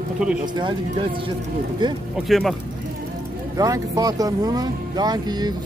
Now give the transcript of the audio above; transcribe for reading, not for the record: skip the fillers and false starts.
Natürlich. Dass der Heilige Geist dich jetzt berührt, okay? Okay, mach. Danke, Vater im Himmel. Danke, Jesus.